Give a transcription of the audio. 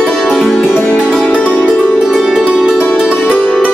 (no speech)